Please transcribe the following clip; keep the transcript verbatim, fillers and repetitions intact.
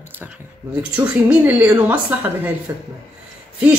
صحيح. بدك تشوفي مين اللي له مصلحة بهاي الفتنة. في.